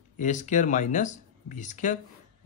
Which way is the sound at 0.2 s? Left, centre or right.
Left.